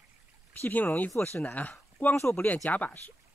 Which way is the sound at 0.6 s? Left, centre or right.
Left.